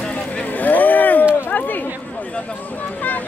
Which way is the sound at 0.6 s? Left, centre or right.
Left.